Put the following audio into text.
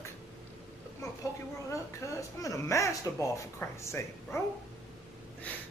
Look my Pokeworld up, cuz. I'm in a Master Ball, for Christ's sake, bro.